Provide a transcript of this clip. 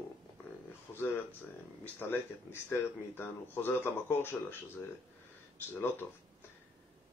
חוזרת, מסתלקת, נסתרת מאיתנו, חוזרת למקור שלה, שזה לא טוב.